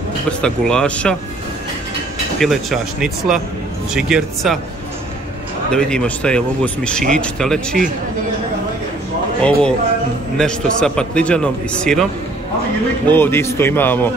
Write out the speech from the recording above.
Vrsta gulaša, pileća šnicla, džigerca. Da vidimo šta je ovo, su mišići teleći. Ovo nešto sa patlidžanom i sirom. Ovdje isto imamo.